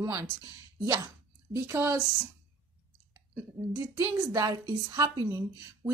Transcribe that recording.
Want. Yeah, because the things that is happening, we